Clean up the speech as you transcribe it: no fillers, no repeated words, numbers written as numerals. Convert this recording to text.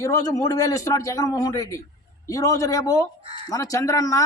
ఈరోజు 3000 ఇస్తున్నాడు జగన్మోహన్ రెడ్డి. ఈరోజు రేపు మన చంద్రన్న.